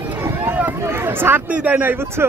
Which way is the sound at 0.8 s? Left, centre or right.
Right.